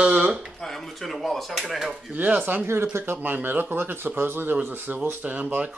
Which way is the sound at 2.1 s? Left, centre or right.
Right.